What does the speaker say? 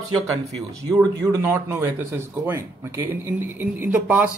You're confused. You do not know where this is going. Okay, in the past